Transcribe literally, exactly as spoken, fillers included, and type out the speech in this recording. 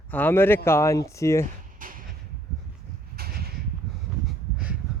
Американці.